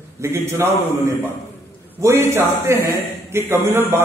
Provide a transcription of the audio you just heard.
लेकिन चुनाव में उन्होंने बात की। वो ये चाहते हैं कि कम्युनल बात।